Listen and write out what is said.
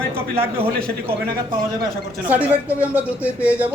Copy লাগবে হলে সেটি কবে নাগাদ পাওয়া যাবে আশা করছেন? সার্টিফাইড কপি আমরা দ্রুতই পেয়ে যাব।